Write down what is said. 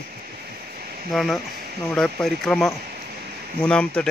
ഇതാണ് നമ്മുടെ പരിക്രമ മൂന്നാമത്തെ.